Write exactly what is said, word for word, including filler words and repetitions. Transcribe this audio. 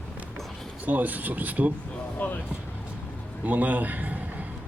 Слава Ісусу Христу! Мене